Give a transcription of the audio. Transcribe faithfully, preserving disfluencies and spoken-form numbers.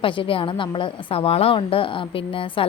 പച്ചടിയാണ്. നമ്മൾ സവാള ഉണ്ട്, പിന്നെ.